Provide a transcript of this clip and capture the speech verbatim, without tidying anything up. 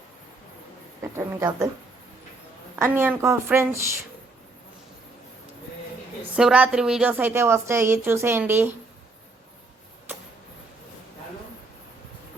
పెట్టండి కాదు అన్నీ అనుకో ఫ్రెండ్స్. శివరాత్రి వీడియోస్ అయితే వస్తాయి, చూసేయండి.